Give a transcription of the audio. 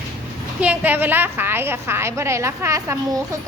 เพียงแต่เวลาขายก็ขายบ่ได้ราคาส่ำหมู่คือ